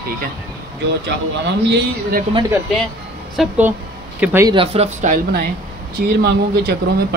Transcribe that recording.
ठीक है, जो चाहो। हम यही रेकमेंड करते हैं सबको कि भाई rough rough style बनाएं, चीर मांगों के चक्करों में।